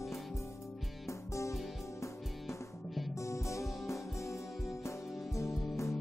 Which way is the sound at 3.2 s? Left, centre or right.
Left.